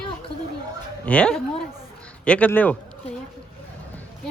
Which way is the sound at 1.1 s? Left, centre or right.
Centre.